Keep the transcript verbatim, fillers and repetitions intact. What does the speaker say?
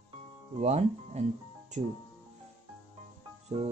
one and two. So.